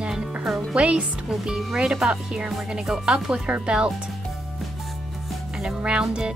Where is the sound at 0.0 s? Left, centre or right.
Right.